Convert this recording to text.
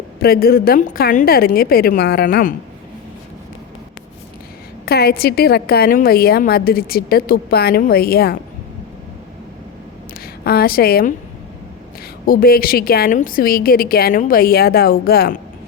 പ്രകൃതം കണ്ടറിഞ്ഞ് പെരുമാറണം. കയച്ചിട്ടിറക്കാനും വയ്യ, മധുരിച്ചിട്ട് തുപ്പാനും വയ്യ. ആശയം: ഉപേക്ഷിക്കാനും സ്വീകരിക്കാനും വയ്യാതാവുക.